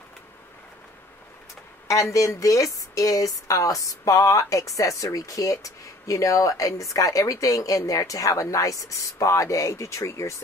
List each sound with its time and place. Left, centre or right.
1.9 s speech: left